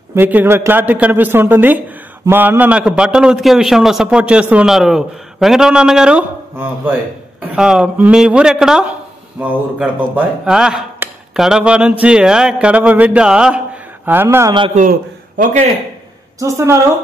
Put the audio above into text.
మీకు ఇక్కడ క్లారిటీ కనిపిస్తూ ఉంటుంది. మా అన్న నాకు బట్టలు ఉతికే విషయంలో సపోర్ట్ చేస్తూ ఉన్నారు. వెంకటరమణ అన్నగారు, అబ్బాయి, మీ ఊరు ఎక్కడ? మా ఊరు కడప అబ్బాయి. కడప నుంచి, కడప బిడ్డ అన్న నాకు. ఓకే, చూస్తున్నారు.